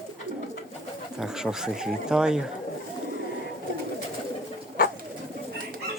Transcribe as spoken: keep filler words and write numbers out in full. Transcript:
Так що всіх вітаю.